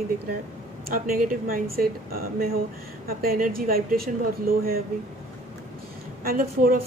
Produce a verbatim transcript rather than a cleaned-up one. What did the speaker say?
दिख रहा है। आप नेगेटिव माइंडसेट में हो, आपका एनर्जी वाइब्रेशन बहुत लो है अभी। And the Four of